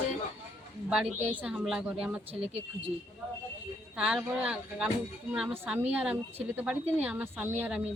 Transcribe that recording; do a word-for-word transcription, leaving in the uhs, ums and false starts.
বাড়িতে এসে হামলা করে আমার ছেলেকে খুঁজে। তারপরে আমি, আমার স্বামী আর আমি, ছেলে তো বাড়িতে নেই, আমার স্বামী আর আমি।